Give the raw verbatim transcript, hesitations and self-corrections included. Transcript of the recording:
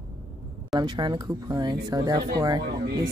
I'm trying to coupon, so therefore this.